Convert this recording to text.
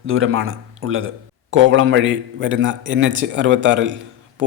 ദൂരമാണ് ഉള്ളത്. കോവളം വഴി വരുന്ന NH 66-ൽ.